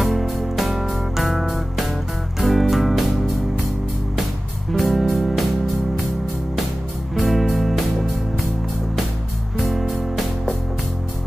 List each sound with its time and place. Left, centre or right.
0.0 s music: centre
4.7 s music: centre
7.2 s music: centre
9.6 s music: centre